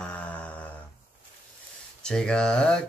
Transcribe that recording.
제가.